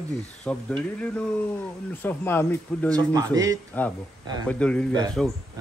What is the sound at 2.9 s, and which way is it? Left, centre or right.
Speech, centre.